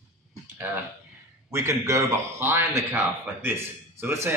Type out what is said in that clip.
We can go behind the calf like this. So let's say